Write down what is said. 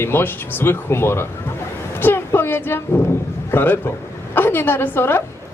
Mość w złych humorach. Czym pojedziemy? Karetą. A nie na resorach?